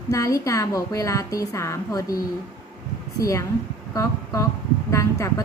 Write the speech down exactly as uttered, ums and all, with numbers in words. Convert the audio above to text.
นาฬิกาบอกเวลาตีสามพอดี เสียง ก๊อก ก๊อก ดังจากประ